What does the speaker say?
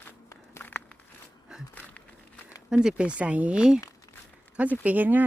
เพิ่นสิไปไส เขาสิไปเฮ็ดงาน